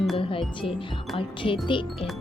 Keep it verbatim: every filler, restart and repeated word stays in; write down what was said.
সুন্দর হয়েছে আর খেতে।